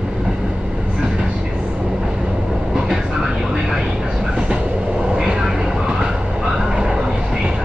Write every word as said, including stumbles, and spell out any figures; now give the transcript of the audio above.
鈴虫です。お客様にお願いいたします。携帯電話はマナーモードにしていた。